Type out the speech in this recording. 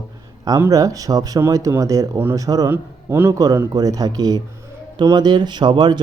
আমরা সবসময় তোমাদের অনুসরণ অনুকরণ করে থাকি। তোমাদের সবার।